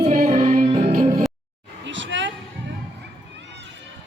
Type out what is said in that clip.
Eshwar.